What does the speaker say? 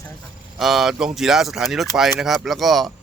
ตรงจิระสถานีรถไฟนะครับ แล้วก็